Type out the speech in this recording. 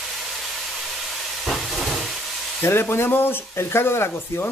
Y ahora le ponemos el caldo de la cocción.